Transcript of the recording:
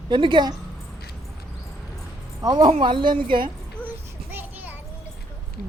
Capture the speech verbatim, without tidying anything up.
ఎందుకే అమ్మ మళ్ళీ ఎందుకే?